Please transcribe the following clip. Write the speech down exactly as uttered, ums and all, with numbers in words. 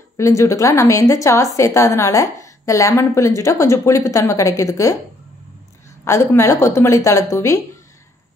பிழிஞ்சு விட்டுக்கலாம். நம்ம எந்த சாஸ் சேர்த்தாதனால இந்த லெமன் பிழிஞ்சுட்டா கொஞ்சம் புளிப்புத்தன்மை கிடைக்கிறதுக்கு. அதுக்கு மேலே கொத்தமல்லி தழை தூவி.